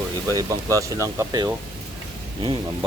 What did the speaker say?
Iba-ibang klase ng kape, oh. Ang